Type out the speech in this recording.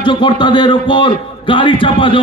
কার্যকর্তাদের ওপর গাড়ি চাপা দেওয়া।